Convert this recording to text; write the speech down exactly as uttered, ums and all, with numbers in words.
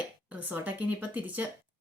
റിസോർട്ടൊക്കെ ഇനിയിപ്പൊ തിരിച്ച്.